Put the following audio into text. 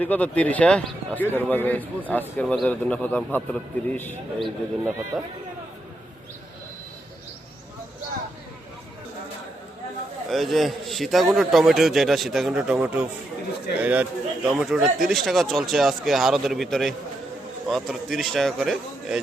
কত? 30। হ্যাঁ, আজকের বাজারে ধনিয়া পাতা মাত্র 30। এই যে ধনিয়া পাতা। এই যে সীতাকুণ্ড টমেটো, যেটা সীতাকুণ্ড টমেটো, এটা টমেটোটা 30 টাকা চলছে আজকে হারদের ভিতরে, মাত্র 30 টাকা করে। এই।